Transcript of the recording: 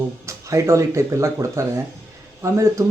Hydraulic type ಎಲ್ಲ ಕೊಡ್ತಾರೆ. ಆಮೇಲೆ ತುಂಬ.